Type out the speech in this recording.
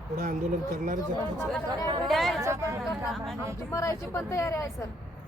पुढे आंदोलन करणारच आहात का? आमची मरायची पण तयारी आहे सर.